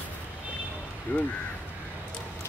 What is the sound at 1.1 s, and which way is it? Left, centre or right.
Speech, left.